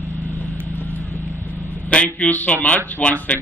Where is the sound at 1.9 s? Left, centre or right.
Left.